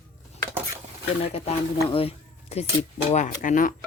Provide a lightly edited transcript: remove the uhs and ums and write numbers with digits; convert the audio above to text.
เป็นไรก็ตามพี่น้องเอ้ยคือสิบ่ว่ากันเนาะ